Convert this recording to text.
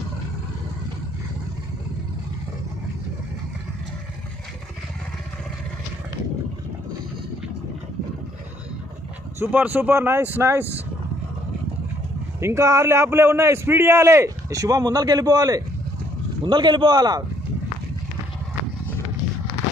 Super super, nice nice. ఇంకా 6 ల్యాప్లే ఉన్నాయి, speed చేయాలి శుభ, ముందరికి వెళ్ళిపోవాలి, ముందరికి వెళ్ళిపోవాలా.